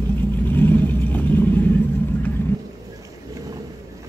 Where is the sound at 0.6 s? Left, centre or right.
Left.